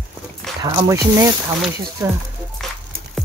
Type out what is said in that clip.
다 멋있네요. 다 멋있어.